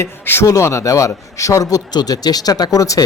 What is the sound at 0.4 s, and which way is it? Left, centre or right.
Speech, left.